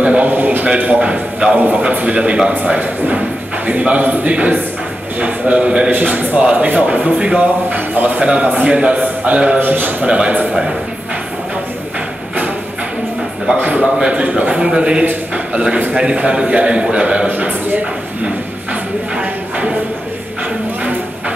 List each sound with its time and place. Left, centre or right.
0.0 s a sound: right
0.3 s a sound: right
0.7 s a man's voice: right
2.8 s a man's voice: right
5.9 s a man's voice: right
7.9 s a man's voice: right
8.2 s a man's voice: right
9.6 s a man's voice: right
10.0 s a man's voice: centre
13.6 s a man's voice: right
17.3 s a man's voice: right